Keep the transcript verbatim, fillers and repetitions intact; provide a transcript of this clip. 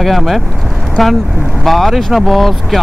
गया मैं। एंड बारिश ना बॉस क्या।